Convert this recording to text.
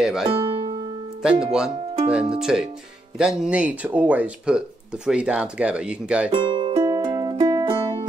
Then the 1, then the 2. You don't need to always put the three down together. You can go.